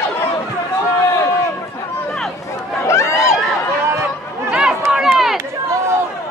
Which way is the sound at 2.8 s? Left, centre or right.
Left.